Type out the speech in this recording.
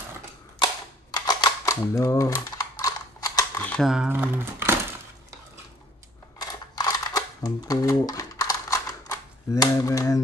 8, 9, 10, 11.